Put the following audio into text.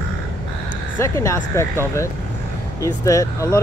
Second aspect of it is that a lot